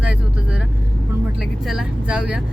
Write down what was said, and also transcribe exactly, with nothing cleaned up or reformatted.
जायचं होतं जरा, म्हणून म्हटलं की चला जाऊया.